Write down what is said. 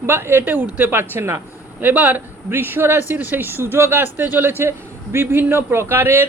বা এঁটে উঠতে পারছেন না। এবার বৃষ রাশির সেই সুযোগ আসতে চলেছে। বিভিন্ন প্রকারের।